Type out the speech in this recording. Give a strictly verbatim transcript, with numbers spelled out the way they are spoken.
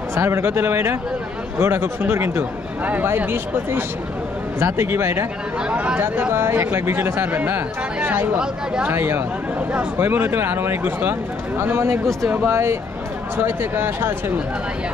ছাড়বেন কত হলে ভাই এটা? গরুটা খুব সুন্দর কিন্তু। ভাই বিশ পঁচিশ। যাতে কি ভাই এটা? যাতে ভাই এক লাখ বিশ হলে ছাড়বেন না? শাহিওয়াল। শাহিওয়াল। কয় মণ হতে পারে আনুমানিক গোস্ত? আনুমানিক গোস্ত ভাই ছয় থেকে সাড়ে ছয় মণ।